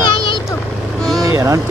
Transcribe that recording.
Iya, itu. Iya, nanti.